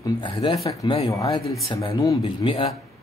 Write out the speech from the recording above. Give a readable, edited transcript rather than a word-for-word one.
من أهدافك ما يعادل 80%